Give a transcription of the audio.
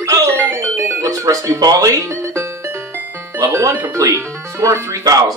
Oh, let's rescue Polly. Level 1 complete. Score 3,000.